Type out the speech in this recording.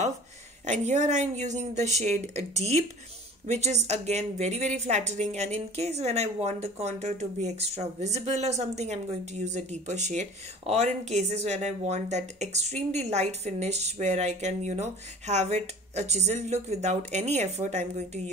And here I am using the shade Deep, which is again very, very flattering. And in case when I want the contour to be extra visible or something, I'm going to use a deeper shade. Or in cases when I want that extremely light finish where I can, have it a chiseled look without any effort, I'm going to